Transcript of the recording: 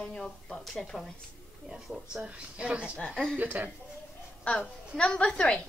On your box, I promise. Yeah, I thought so. It went like that. Your turn. Oh, number 3.